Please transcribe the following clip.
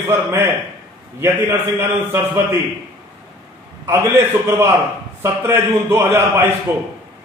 मैं यति नरसिंहानंद सरस्वती अगले शुक्रवार 17 जून 2022 को।